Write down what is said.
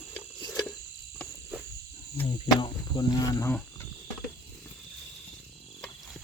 นี่พี่น้องผลงานเฮา